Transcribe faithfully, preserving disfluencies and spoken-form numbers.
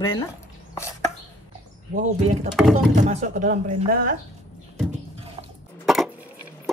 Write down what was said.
Blend lah. Buah ubi yang kita potong kita masuk ke dalam blender.